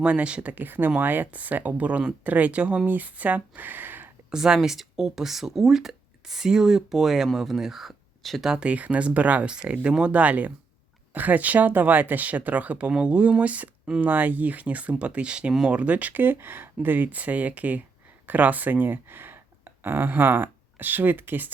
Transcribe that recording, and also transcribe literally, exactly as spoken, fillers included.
У мене ще таких немає. Це оборона третього місця. Замість опису ульт цілі поеми в них. Читати їх не збираюся. Йдемо далі. Хоча давайте ще трохи помилуємось на їхні симпатичні мордочки. Дивіться, які красені. Ага, швидкість.